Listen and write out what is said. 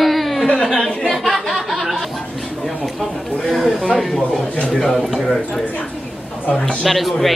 That is great.